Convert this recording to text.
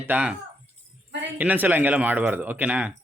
ಆಯಿತಾ? ಇನ್ನೊಂದ್ಸಲ ಹಂಗೆಲ್ಲ ಮಾಡಬಾರ್ದು, ಓಕೆನಾ?